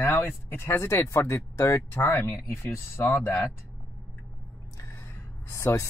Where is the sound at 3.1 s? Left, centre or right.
Left.